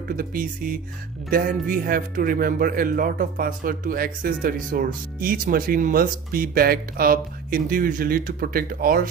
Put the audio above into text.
To the PC, then we have to remember a lot of passwords to access the resource. Each machine must be backed up individually to protect all.